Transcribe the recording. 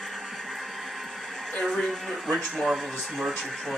Every rich, marvelous merchant.